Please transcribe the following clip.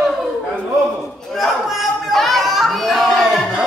Tá novo? Não é o meu carro!